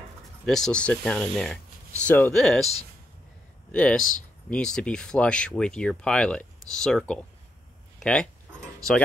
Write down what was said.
This will sit down in there. So this needs to be flush with your pilot circle. Okay? So I got